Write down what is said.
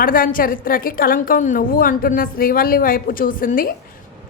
ఆడదాని చరిత్రకి కలంకం నువ్వు అంటున్న శ్రీవల్లి వైపు చూసింది.